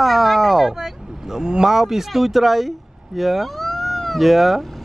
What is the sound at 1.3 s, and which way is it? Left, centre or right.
Speech, centre.